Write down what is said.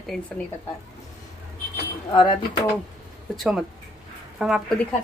Tension नहीं रहता है। और अभी तो पूछो मत, हम आपको दिखा।